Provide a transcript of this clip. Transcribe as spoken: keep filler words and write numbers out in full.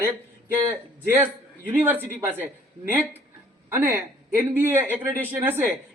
કે જે યુનિવર્સિટી પાસે નેક અને એનબીએ એક્રેડિટેશન હશે.